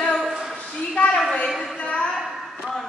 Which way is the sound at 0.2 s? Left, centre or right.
Centre.